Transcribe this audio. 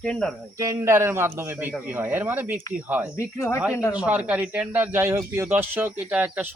Tender হয়। টেন্ডারের মাধ্যমে বিক্রি হয়, এর মানে বিক্রি হয়। বিক্রি হয় টেন্ডারের মাধ্যমে। সরকারি টেন্ডার। যাই হোক প্রিয় দর্শক, এটা একটা।